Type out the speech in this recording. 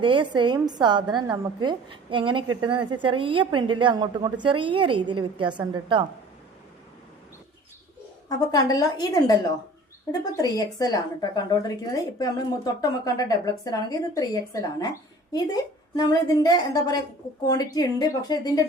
ഇതേ സെയിം സാധനം നമുക്ക് എങ്ങനെ കിട്ടുന്നതെന്ന് വെച്ചാൽ ചെറിയ പ്രിന്റിൽ അങ്ങോട്ടും ഇങ്ങോട്ടും ചെറിയ രീതിയിൽ വ്യത്യാസമുണ്ട് കേട്ടോ. അപ്പോൾ കണ്ടല്ലോ, ഇതുണ്ടല്ലോ, ഇതിപ്പോൾ 3XL ആണ് കേട്ടോ കണ്ടോണ്ടിരിക്കുന്നത്. ഇപ്പോൾ നമ്മൾ തൊട്ടമ്മ കണ്ട XXL ആണെങ്കിൽ ഇത് 3XL ആണ്. ഇത് നമ്മളിതിന്റെ എന്താ പറയുക ക്വാണ്ടിറ്റി ഉണ്ട്, പക്ഷേ ഇതിന്റെ